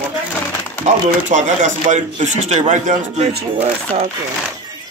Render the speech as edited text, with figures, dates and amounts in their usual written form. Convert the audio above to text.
I was over there talking. I got somebody, and she stayed right down the street. I bet you was talking.